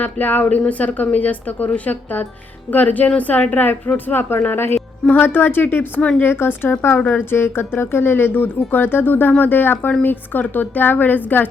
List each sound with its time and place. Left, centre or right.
0.0 s speech: left
6.0 s speech: left
6.2 s speech: left